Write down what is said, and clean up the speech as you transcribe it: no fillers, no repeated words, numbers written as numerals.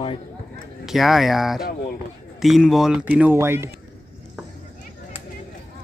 क्या यार, 3 बॉल तीनों वाइड।